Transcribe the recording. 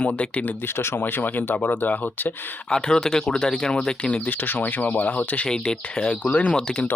মধ্যে একটি নির্দিষ্ট সময়সীমা কিন্তু আবারও দেওয়া হচ্ছে। 18 থেকে 20 তারিখের মধ্যে একটি নির্দিষ্ট সময়সীমা বলা হচ্ছে, সেই ডেটগুলোর মধ্যে কিন্তু।